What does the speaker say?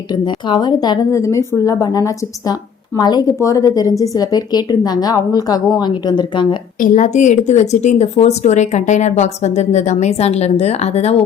இருந்தேன். கவர் திறந்ததுமே ஃபுல்லாக banana chips தான். மலைக்கு போகிறத தெரிஞ்சு சில பேர் கேட்டிருந்தாங்க, அவங்களுக்காகவும் வாங்கிட்டு வந்திருக்காங்க. எல்லாத்தையும் எடுத்து வச்சுட்டு இந்த 4 storage container box வந்திருந்தது அமேசான்லேருந்து. அதை தான்.